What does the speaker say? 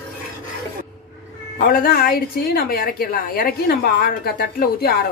அவ்வளோதான் ஆயிடுச்சு. நம்ம இறக்கிடலாம். இறக்கி நம்ம தட்டில் ஊற்றி ஆற.